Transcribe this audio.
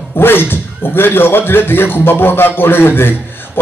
Wait, Ongeri ogotire tiga ekumba bwango akore egento eke.